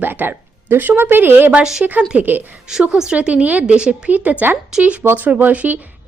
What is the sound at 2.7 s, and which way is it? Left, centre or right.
A woman's voice, centre.